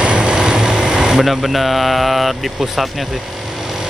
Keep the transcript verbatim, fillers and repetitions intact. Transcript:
Benar-benar di pusatnya sih.